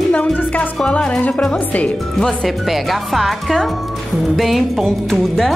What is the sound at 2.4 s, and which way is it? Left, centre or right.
Speech, centre.